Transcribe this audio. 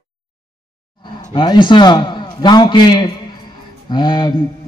इस गांव के।